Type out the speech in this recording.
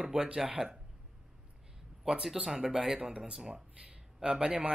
Berbuat jahat. Quotes itu sangat berbahaya, teman-teman semua. Banyak yang